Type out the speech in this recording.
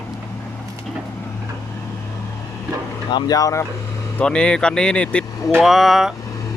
ตามยาวนะครับ ตอนนี้กันนี้นี่ติดหัว